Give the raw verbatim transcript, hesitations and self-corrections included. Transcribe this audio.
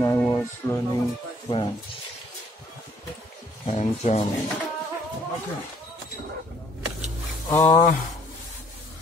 I was learning French and German. Okay. Uh,